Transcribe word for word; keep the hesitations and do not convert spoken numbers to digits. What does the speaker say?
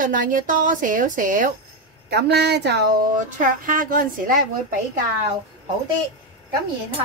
盡量要多少少，咁咧就灼蝦嗰陣時咧會比較好啲。咁然後。